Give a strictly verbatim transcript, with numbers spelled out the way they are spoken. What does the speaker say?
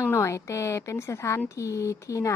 น้อยแต่เป็นสถานที่ที่น่า